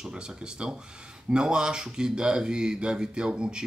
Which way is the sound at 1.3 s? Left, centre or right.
Centre.